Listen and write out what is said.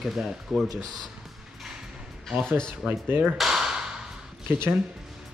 Look at that gorgeous office right there. Kitchen.